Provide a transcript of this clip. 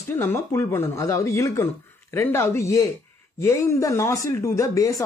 நம்ம புல் பண்ணணும், அதாவது இழுக்கணும். ரெண்டாவது A, aim the nozzle to the base.